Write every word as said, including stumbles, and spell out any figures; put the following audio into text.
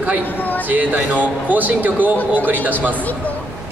回自衛隊の行進曲をお送りいたします。